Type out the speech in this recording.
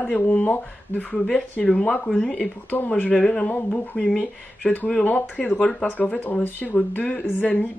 Des romans de Flaubert qui est le moins connu et pourtant moi je l'avais vraiment beaucoup aimé. Je l'ai trouvé vraiment très drôle parce qu'en fait on va suivre deux amis.